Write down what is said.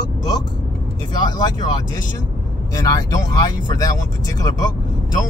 Book, if I like your audition and I don't hire you for that one particular book, don't